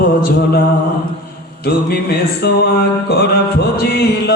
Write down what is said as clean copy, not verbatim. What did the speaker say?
বোঝো না। তুমি মেসোয়াক করা ফজিলত।